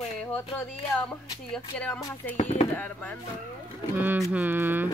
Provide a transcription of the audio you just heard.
Pues otro día, vamos, si Dios quiere, vamos a seguir armando, ¿eh?